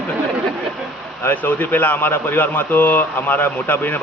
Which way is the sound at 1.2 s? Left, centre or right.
Left.